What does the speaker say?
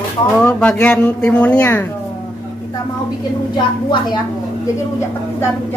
Oh, bagian timunnya. Kita mau bikin rujak buah ya. Jadi rujak petis dan rujak.